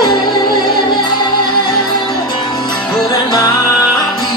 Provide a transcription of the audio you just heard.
But I might.